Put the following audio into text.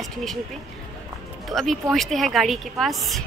Destination पे। तो अभी पहुंचते हैं गाड़ी के पास।